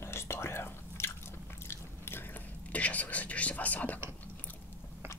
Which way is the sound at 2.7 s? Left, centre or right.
Left.